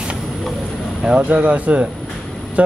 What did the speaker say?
然后这个是。